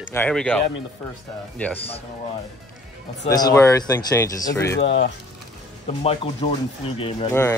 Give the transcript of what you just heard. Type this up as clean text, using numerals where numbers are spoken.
All right, here we go. You had me in the first half. Yes. I'm not going to lie. This is where everything changes for you. This is the Michael Jordan flu game right here.